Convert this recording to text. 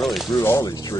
Really grew all these trees.